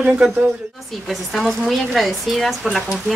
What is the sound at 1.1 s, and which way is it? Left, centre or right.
Speech, centre.